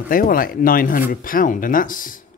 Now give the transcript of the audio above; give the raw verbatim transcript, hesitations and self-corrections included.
They were like nine hundred pounds, and that's